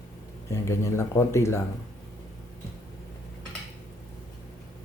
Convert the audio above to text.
Ayan, ganyan lang, konti lang.